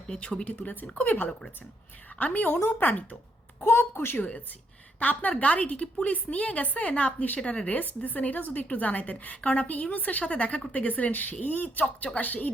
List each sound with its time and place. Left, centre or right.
0.2 s a woman's voice: left
3.6 s a woman's voice: left
4.2 s a woman's voice: left